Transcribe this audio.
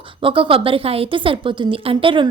ఒక కొబ్బరికాయ అయితే సరిపోతుంది. అంటే 2